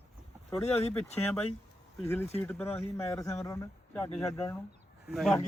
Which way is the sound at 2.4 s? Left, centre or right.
Centre.